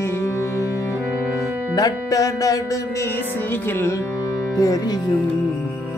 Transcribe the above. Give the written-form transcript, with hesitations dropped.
நட்ட நடு நீசியில் தெரியும்.